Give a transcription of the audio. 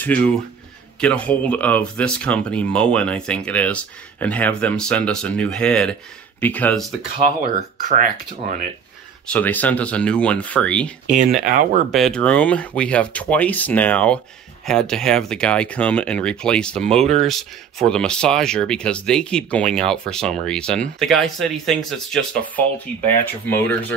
To get a hold of this company, Moen, I think it is, and have them send us a new head because the collar cracked on it. So they sent us a new one free. In our bedroom, we have twice now had to have the guy come and replace the motors for the massager because they keep going out for some reason. The guy said he thinks it's just a faulty batch of motors.